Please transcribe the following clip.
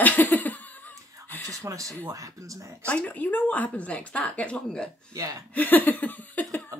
I just want to see what happens next. I know, you know what happens next. That gets longer. Yeah.